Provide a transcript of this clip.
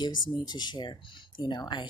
Gives me to share. You know, I